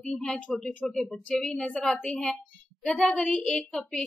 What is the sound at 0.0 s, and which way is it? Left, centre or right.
A woman's voice, centre.